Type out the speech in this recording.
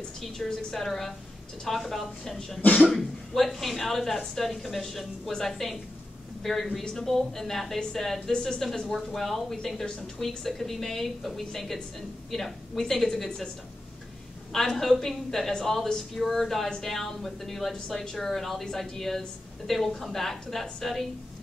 Teachers, et cetera, to talk about the pension. What came out of that study commission was, I think, very reasonable in that they said, this system has worked well. We think there's some tweaks that could be made, but we think it's, you know, we think it's a good system. I'm hoping that as all this furor dies down with the new legislature and all these ideas, that they will come back to that study.